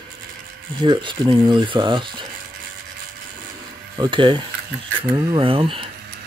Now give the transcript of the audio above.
You hear it spinning really fast. Okay, let's turn it around.